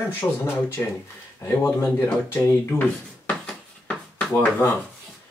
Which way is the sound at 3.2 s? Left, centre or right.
Centre.